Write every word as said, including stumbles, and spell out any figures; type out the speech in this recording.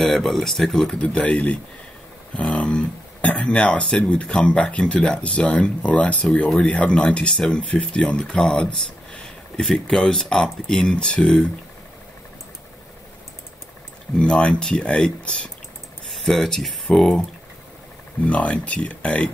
There, but let's take a look at the daily. Um, now I said we'd come back into that zone. All right, so we already have ninety-seven fifty on the cards. If it goes up into ninety-eight thirty-four, ninety-eight.